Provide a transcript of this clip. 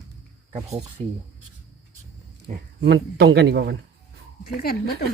กับ64เนี่ยมันตรงกันอีกว่ามัน คือกันเบิด